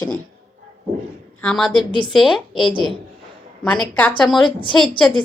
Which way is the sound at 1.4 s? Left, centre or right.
Centre.